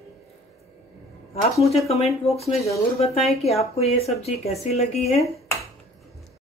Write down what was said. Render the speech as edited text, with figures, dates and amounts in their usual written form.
आप मुझे comment box में ज़रूर बताएं कि आपको ये सब्जी कैसी लगी है।